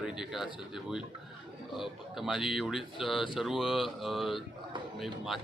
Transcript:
जे काय असेल ते होईल. फक्त माझी एवढीच सर्व म्हणजे.